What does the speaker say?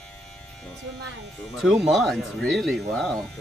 2 months. 2 months, really? Wow.